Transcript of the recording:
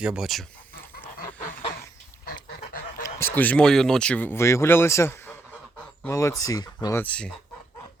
Я бачу. З Кузьмою ночі вигулялися. Молодці, молодці.